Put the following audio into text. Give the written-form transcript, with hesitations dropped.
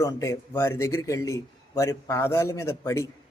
ఉంటే వారి దగ్గరికి వెళ్ళి వారి పాదాల మీద పడి.